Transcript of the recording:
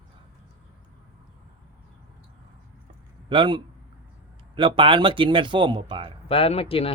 แล้วปลามากินเม็ดโฟมบ่ปลา ปลามากินอา